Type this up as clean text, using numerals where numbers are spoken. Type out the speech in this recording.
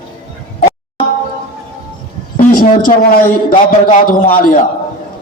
পীর সাহেব চরমোনাই দাঁত বারকাতুহুম আলিয়া।